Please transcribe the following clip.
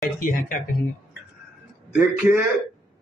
की है, क्या कहेंगे? देखिए,